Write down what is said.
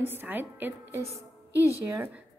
Inside, it is easier.